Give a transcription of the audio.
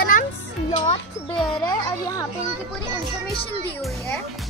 नाम sloth bear है और यहाँ पे इनकी पूरी इंफॉर्मेशन दी हुई है।